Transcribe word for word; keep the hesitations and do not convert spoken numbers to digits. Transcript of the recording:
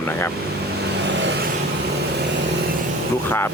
นะครับ ลูกค้า